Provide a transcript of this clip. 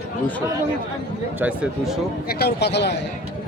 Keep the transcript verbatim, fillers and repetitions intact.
দুশো চাইছে, দুশো। একটা পাতলা।